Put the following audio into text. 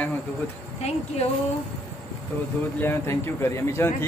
हूँ दूध। Thank you. तो दूध ले आए, thank you करिए। अमीषा ठीक।